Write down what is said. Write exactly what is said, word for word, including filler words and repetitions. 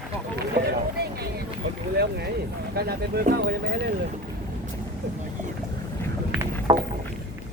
เขารู้แล้วไงขนาดเป็นเบอร์เก้าเขายังไม่ให้เล่นเลย